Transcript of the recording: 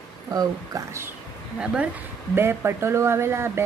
અવકાશ, બરાબર? બે પટલો આવેલા, બે.